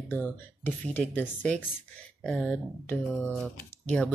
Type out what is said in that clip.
Defeating the Sikhs, and yeah.